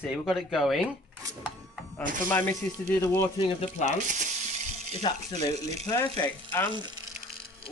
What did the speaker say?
See, we've got it going, and for my missus to do the watering of the plant, it's absolutely perfect. And